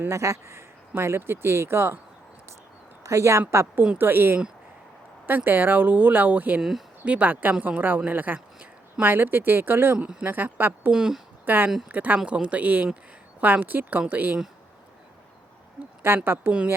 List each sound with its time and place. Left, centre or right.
0.1 s speech: right
3.0 s speech: right
3.9 s speech: right
5.5 s speech: right
6.6 s speech: centre
7.0 s speech: centre
10.9 s speech: centre
11.4 s speech: right
16.0 s speech: right